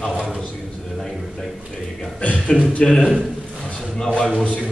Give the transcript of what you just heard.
No, I was singing to the neighbour date, but there you go. I said, no, I was singing.